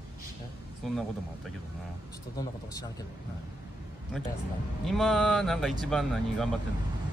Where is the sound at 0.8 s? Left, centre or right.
Centre.